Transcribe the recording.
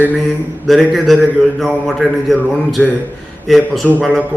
એની દરેકે દરેક યોજનાઓ માટેની જે લોન છે એ પશુપાલકો.